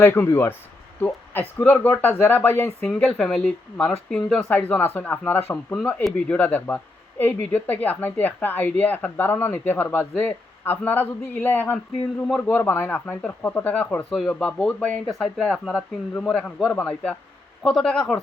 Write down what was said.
আলাইকুম ভিউয়ার্স। তো আইজকুরর ঘরটা যেরা ভাইয়াইন সিঙ্গেল ফ্যামিলি মানুষ তিনজন চাইরজন আছইন, আপনারা সম্পূর্ণ এই ভিডিওটা দেখবা। এই ভিডিওর থাকি আপনাইন্তে একটা আইডিয়া, একটা ধারণা নিতে পারবা যে আপনারা যদি ইলা এখান তিন রুমর ঘর বানাইন, আপনাইন্তর কত টেকা খরচ অইবো, বা বউত ভাইয়াইন্তে চাইতরা আপনারা তিন রুমর এখান ঘর বানাইতা, কত টেকা খরচ।